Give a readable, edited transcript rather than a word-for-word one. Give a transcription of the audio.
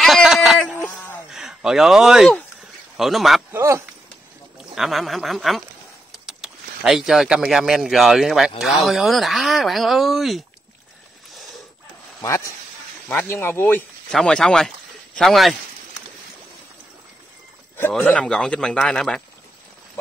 Trời ơi. Trời nó mập. Ẩm ẩm ẩm ẩm ẩm. Đây cho cameraman G nha các bạn. Trời ơi nó đã các bạn ơi. Mệt. Mệt nhưng mà vui. Xong rồi, xong rồi. Xong rồi. Rồi nó nằm gọn trên bàn tay nè các bạn.